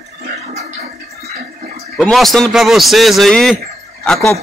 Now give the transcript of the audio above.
Vou mostrando pra vocês aí.